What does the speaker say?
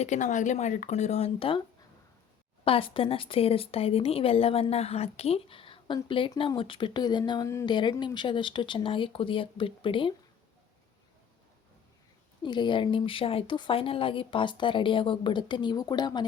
ಅದಕ್ಕೆ ನಾವು ಆಗಲೇ ಮಾಡಿಟ್ಕೊಂಡಿರೋ ಅಂಥ ಪಾಸ್ತಾನ ಸೇರಿಸ್ತಾ ಇದ್ದೀನಿ. ಇವೆಲ್ಲವನ್ನು ಹಾಕಿ ಒಂದು ಪ್ಲೇಟ್ನ ಮುಚ್ಚಿಬಿಟ್ಟು ಇದನ್ನು ಒಂದು 2 ನಿಮಿಷದಷ್ಟು ಚೆನ್ನಾಗಿ ಕುದಿಯೋಕ್ಕೆ ಬಿಟ್ಬಿಡಿ. ಈಗ 2 ನಿಮಿಷ ಆಯಿತು. ಫೈನಲ್ ಆಗಿ ಪಾಸ್ತಾ ರೆಡಿಯಾಗಿ ಹೋಗ್ಬಿಡುತ್ತೆ. ನೀವು ಕೂಡ ಮನೆ.